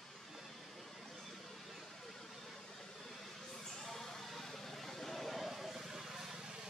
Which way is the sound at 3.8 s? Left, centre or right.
Centre.